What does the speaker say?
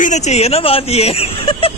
तो चाहिए ना बात ये।